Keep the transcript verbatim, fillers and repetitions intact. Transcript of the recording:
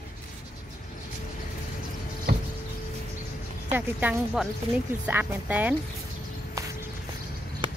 ចាទីតាំងវត្តទីនេះគឺស្អាតមែនតើ។